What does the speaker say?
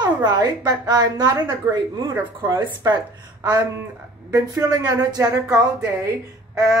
All right, but I'm not in a great mood, of course, but I've been feeling energetic all day.